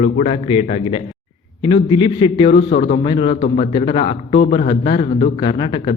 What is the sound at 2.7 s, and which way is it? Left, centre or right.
Speech, left.